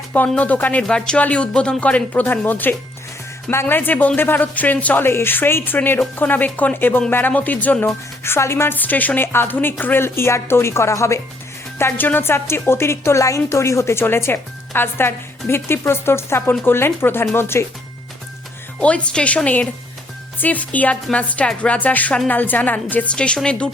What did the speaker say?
পণ্য দোকানের ভার্চুয়ালি উদ্বোধন করেন প্রধানমন্ত্রী। বাংলায় যে বন্দে ভারত ট্রেন চলে, সেই ট্রেনের রক্ষণাবেক্ষণ এবং মেরামতির জন্য শালিমার স্টেশনে আধুনিক রেল ইয়ার্ড তৈরি করা হবে। তার জন্য 4টি অতিরিক্ত লাইন তৈরি হতে চলেছে। আজ তার ভিত্তিপ্রস্তর স্থাপন করলেন প্রধানমন্ত্রী। ওই স্টেশনের chief yard master রাজা সান্যাল জানান যে স্টেশনে দুটি